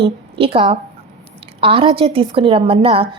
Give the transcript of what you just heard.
ఇక ఆరాధ్య తీసుకుని రమ్మన్న.